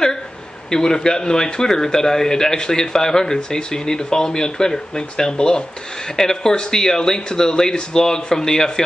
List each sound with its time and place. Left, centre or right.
0.7 s a man's voice: left